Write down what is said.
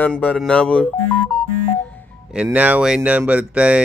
Nothing but a number. And now ain't nothing but a thing.